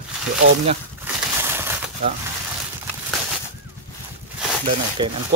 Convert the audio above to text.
Hiệu ôm nha. Đó. Đây này, kèn Anh Quốc.